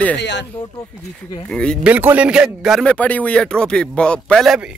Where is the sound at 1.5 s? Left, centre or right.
Centre.